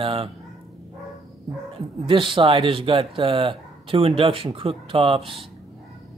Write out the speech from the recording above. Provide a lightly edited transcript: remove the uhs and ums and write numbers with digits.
This side has got two induction cooktops.